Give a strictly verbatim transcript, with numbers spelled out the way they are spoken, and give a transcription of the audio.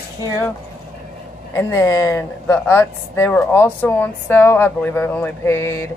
Q. And then the Utz, they were also on sale. I believe I only paid